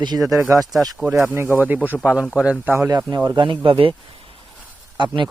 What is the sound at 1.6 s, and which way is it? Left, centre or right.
Speech, right.